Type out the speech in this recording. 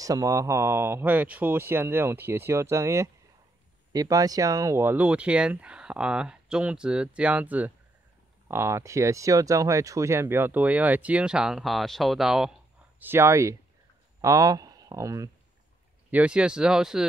什么会出现这种铁锈症？因为一般像我露天种植这样子铁锈症会出现比较多，因为经常受到下雨，然后有些时候是。